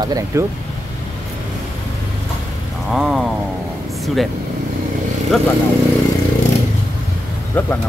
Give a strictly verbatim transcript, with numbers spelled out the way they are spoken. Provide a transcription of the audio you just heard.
Cái đèn trước. Đó, siêu đẹp, rất là ngầu, rất là ngầu.